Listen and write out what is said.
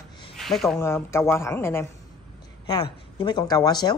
Mấy con cà qua thẳng này anh em ha, với mấy con cà qua xéo.